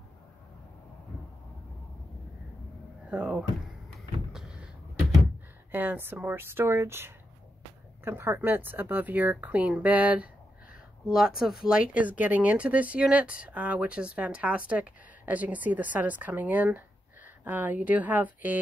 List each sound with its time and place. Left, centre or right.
3.1 s speech: centre
4.3 s vehicle: centre
5.7 s speech: right
11.1 s speech: centre; by 18.6 s right